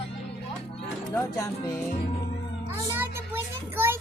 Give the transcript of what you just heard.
No jumping. Oh no, the bridge is going.